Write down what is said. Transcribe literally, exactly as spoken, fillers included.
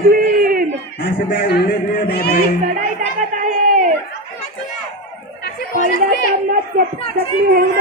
हा सुद्धा उल्लेखनीय बाब आहे. चढाई टाकत आहे. पहिल्या सामन्यात जखमी होऊन.